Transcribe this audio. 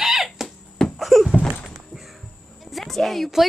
Is that how you play?